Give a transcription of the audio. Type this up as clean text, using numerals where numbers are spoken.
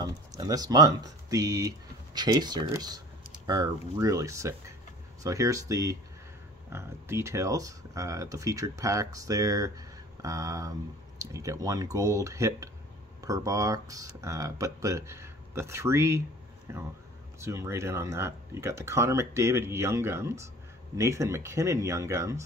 And this month, the Chasers are really sick. So here's the details, the featured packs there. You get one gold hit per box, but the three, you know, zoom right in on that. You got the Connor McDavid Young Guns, Nathan MacKinnon Young Guns,